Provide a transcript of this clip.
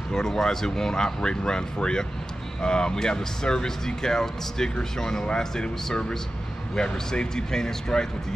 Otherwise it won't operate and run for you. We have the service decal sticker showing the last date it was serviced. We have your safety painted stripes with the